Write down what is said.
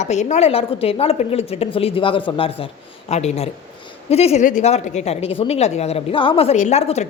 அப்போ என்னால் எல்லாருக்கும் என்னால் பெண்களுக்கு த்ரெட்டுன்னு சொல்லி திவாகர் சொன்னார் சார் அப்படின்னாரு. விஜய் சேதுபதி திவாகர்கிட்ட கேட்டார், நீங்கள் சொன்னீங்களா திவாகர் அப்படின்னா, ஆமாம் சார் எல்லாருக்கும் த்ரெட்.